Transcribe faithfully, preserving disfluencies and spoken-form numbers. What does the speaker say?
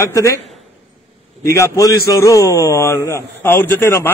ಆಗ್ತದೆ. ಈಗ ಪೊಲೀಸವರು ಅವ್ರ ಜೊತೆ ನಾವು.